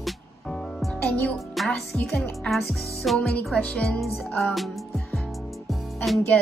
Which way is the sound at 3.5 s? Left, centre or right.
Centre.